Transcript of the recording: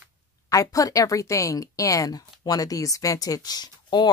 I put everything in one of these vintage or